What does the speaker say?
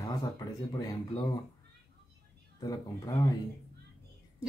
Al precio, por ejemplo, te lo compraba y.